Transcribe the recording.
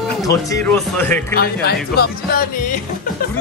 Dirty로서의 clean이 아니고. 말투가 그지라니.